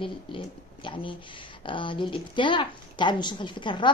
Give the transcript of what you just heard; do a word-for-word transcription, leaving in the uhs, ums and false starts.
لل يعني آه للإبداع. تعالوا نشوف الفكرة الرابعة.